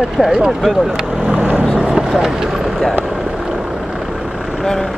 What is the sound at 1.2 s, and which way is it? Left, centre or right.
Vehicle, centre.